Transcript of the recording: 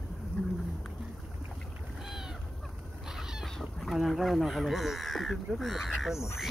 Анан кара, кылып.